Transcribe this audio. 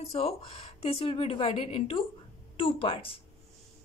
So this will be divided into two parts.